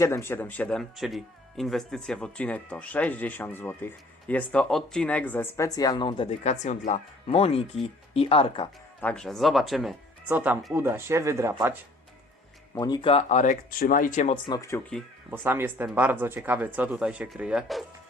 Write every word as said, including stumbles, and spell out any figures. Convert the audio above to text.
siedem siedem siedem, czyli inwestycja w odcinek to sześćdziesiąt złotych. Jest to odcinek ze specjalną dedykacją dla Moniki i Arka. Także zobaczymy, co tam uda się wydrapać. Monika, Arek, trzymajcie mocno kciuki, bo sam jestem bardzo ciekawy, co tutaj się kryje.